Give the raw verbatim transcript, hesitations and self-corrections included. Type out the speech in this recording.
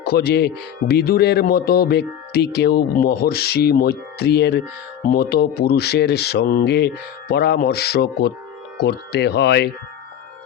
যে বিদুরের মতো ব্যক্তিকেও মহর্ষি মৈত্রেয়ের মতো পুরুষের সঙ্গে পরামর্শ করতে হয়।